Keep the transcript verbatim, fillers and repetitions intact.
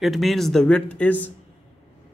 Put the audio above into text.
It means the width is